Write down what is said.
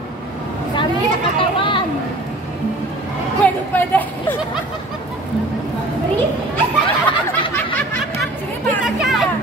Dami sa katawan. Pwede, pwede. Sige pa.